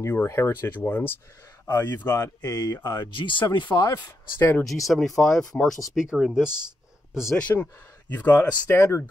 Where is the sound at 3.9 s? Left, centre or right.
Left.